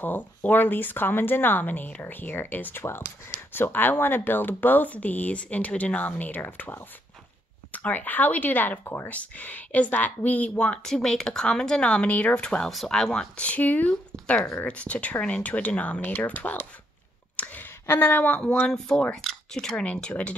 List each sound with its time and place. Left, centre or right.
0.0 s speech: left
12.4 s speech: centre
13.4 s speech: left
17.4 s a sound: left
18.3 s speech: centre
18.7 s speech: centre
19.2 s a sound: centre
19.8 s speech: centre